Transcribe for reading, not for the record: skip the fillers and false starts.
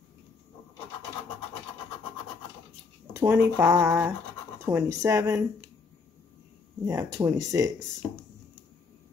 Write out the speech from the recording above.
25, 27, you have 26.